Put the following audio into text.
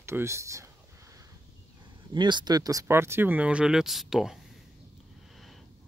То есть место это спортивное уже лет 100.